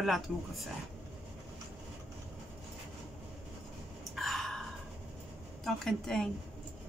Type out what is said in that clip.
Lá tomar o café. Tão quentinho.